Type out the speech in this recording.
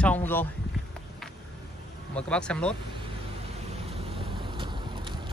Trong rồi. Mời các bác xem nốt.